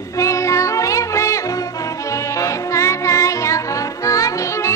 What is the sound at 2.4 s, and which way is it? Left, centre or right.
Music, left.